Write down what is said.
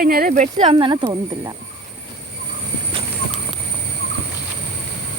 കഴിഞ്ഞാൽ വെട്ടിലാന്ന് തന്നെ തോന്നത്തില്ല.